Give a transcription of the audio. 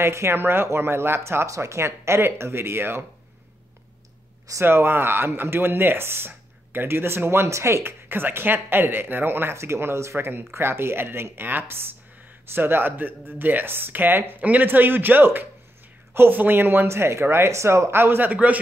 Camera or my laptop, so I can't edit a video. So I'm doing this. Gonna do this in one take, because I can't edit it, and I don't want to have to get one of those freaking crappy editing apps. So this, okay? I'm gonna tell you a joke. Hopefully in one take, alright? So I was at the grocery